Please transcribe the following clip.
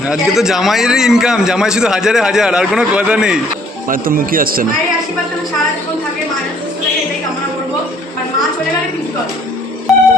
আজকে তো জামাইয়েরই ইনকাম, জামাই শুধু হাজারে হাজার, আর কোনো কথা নেই। মায়ের তো মুখই আসছে না। মায়ের আশীর্বাদ যেন সারা জীবন থাকে, মা যেন সুস্থ থাকে, এটাই কামনা করবো। আর মা চলে গেলে পিস্তল।